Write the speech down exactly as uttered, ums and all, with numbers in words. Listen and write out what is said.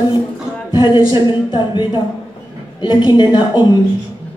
هذا جا من الدار البيضاء، لكن أنا أم.